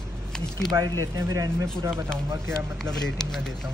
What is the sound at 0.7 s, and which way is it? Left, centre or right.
Speech, right.